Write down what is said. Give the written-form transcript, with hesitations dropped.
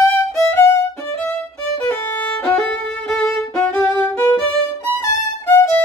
(no speech)